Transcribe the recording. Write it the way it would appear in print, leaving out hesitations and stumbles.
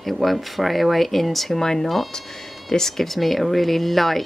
It won't fray away into my knot. This gives me a really light